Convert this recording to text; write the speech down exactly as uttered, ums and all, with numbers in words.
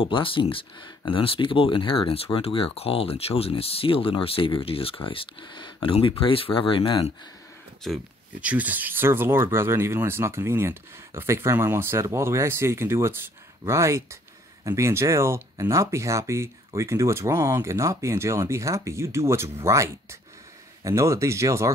Blessings and the unspeakable inheritance whereunto we are called and chosen and sealed in our Savior Jesus Christ, unto whom be praised forever. Amen. So choose to serve the Lord, brethren, even when it's not convenient. A fake friend of mine once said, well, the way I see it, you can do what's right and be in jail and not be happy, or you can do what's wrong and not be in jail and be happy. You do what's right. And know that these jails are